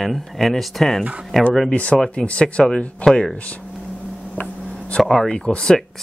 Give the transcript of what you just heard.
N is 10, and we're going to be selecting 6 other players. So R equals 6.